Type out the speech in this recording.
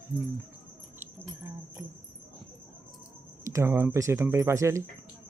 તો હવારમાં પછી તમે પછી પાછી આલી.